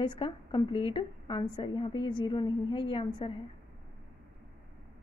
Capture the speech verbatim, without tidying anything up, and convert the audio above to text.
इसका complete answer. यहाँ पे ये ज़ीरो नहीं है, ये आंसर है।